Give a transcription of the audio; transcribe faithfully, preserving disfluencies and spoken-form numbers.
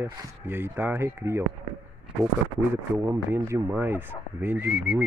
E aí tá a recria, ó. Pouca coisa, porque o homem vende demais, vende muito.